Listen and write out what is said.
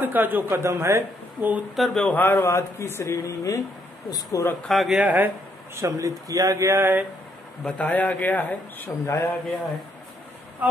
का जो कदम है वो उत्तर व्यवहारवाद की श्रेणी में उसको रखा गया है, सम्मिलित किया गया है, बताया गया है, समझाया गया है।